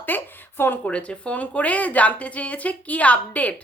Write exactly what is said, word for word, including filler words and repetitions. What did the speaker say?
Phone করেছে, phone করে জানতে চেয়েছে কি আপডেট।